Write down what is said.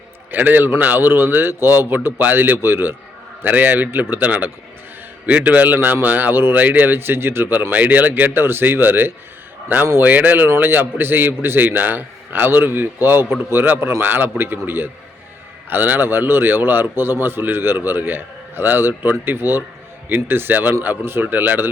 இடைஞ்சல் பண்ணால் அவர் வந்து கோவப்பட்டு பாதியிலே போயிடுவார். நிறையா வீட்டில் இப்படி தான் நடக்கும். வீட்டு வேலையில் நாம் அவர் ஒரு ஐடியா வச்சு செஞ்சிட்ருப்பார். நம்ம ஐடியாலாம் கேட்டு அவர் செய்வார். நாம் இடையில நுழைஞ்சு அப்படி செய் இப்படி செய்யினா அவர் கோவப்பட்டு போயிடுவார். அப்புறம் நம்ம ஆளை பிடிக்க முடியாது. அதனால் வள்ளுவர் எவ்வளோ அற்புதமாக சொல்லியிருக்காரு பாருங்க. அதாவது 24x7 அப்படின்னு சொல்லிட்டு எல்லா இடத்துலையும்.